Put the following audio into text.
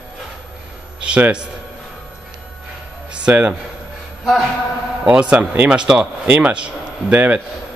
6, 7, 8, imaš to, imaš, 9.